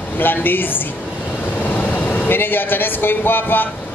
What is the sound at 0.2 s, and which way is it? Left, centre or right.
Speech, left.